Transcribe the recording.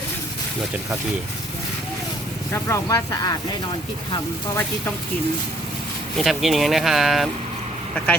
นวดจนเข้าที่ รับรองว่าสะอาดแน่นอนที่ทำเพราะว่าที่ต้องกิน นี่ทำกินอย่างนี้นะครับ ถ้าใคร